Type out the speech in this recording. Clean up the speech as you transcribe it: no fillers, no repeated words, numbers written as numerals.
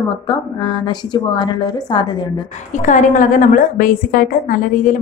മൊത്തം നശിച്ചു പോകാനുള്ളൊരു സാധ്യതയുണ്ട്. ഈ കാര്യങ്ങളൊക്കെ നമ്മൾ ബേസിക്കായിട്ട് നല്ല രീതിയിൽ.